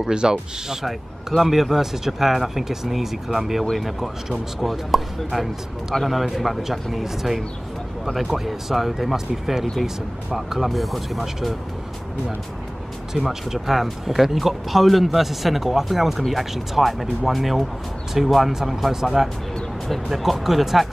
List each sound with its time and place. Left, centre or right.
0.0 s speech: centre
0.8 s speech: centre
13.1 s speech: centre